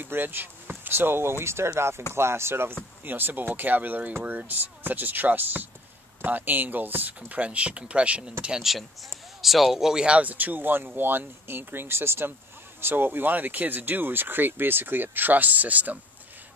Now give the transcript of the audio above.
Bridge. So when we started off in class, started off with simple vocabulary words such as truss, angles, compression, and tension. So what we have is a 2-1-1 anchoring system. So what we wanted the kids to do is create basically a truss system.